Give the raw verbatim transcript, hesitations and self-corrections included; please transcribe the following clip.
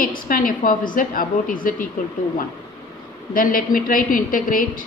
Expand f of z about z equal to one. Then let me try to integrate.